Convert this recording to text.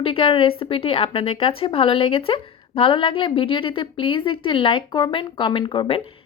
টিকার রেসিপিটি আপনাদের কাছে ভালো লেগেছে। ভালো লাগলে ভিডিওটিতে প্লিজ একটি লাইক করবেন, কমেন্ট করবেন।